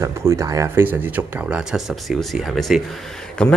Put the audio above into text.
佩戴啊，非常之足夠啦，70小時係咪先？咁咧。